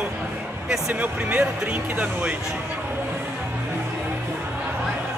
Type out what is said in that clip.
Esse é meu primeiro drink da noite.